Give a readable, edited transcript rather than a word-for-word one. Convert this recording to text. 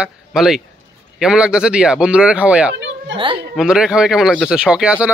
ভালোই। কেমন লাগতেছে দিয়া বন্ধুরা খাওয়ায়া? বন্ধুরা খাওয়াই কেমন লাগতেছে? শখে আছে না?